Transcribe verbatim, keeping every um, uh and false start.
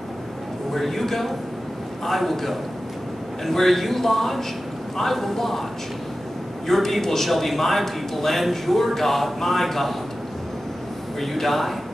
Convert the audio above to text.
For where you go, I will go, and where you lodge, I will lodge. Your people shall be my people, and your God my God. Where you die,